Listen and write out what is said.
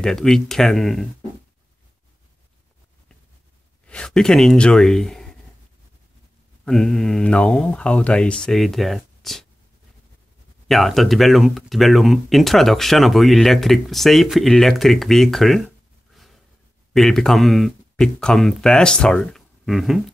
That we can enjoy. No, how do I say that? Yeah, the develop introduction of safe electric vehicle will become faster.